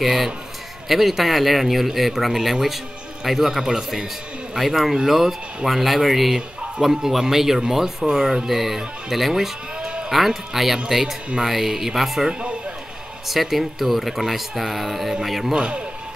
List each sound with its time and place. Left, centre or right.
0.0 s a man's voice: centre
9.8 s sheep: right
10.1 s a man's voice: centre
12.3 s speech: right
13.3 s speech: centre
15.5 s speech: right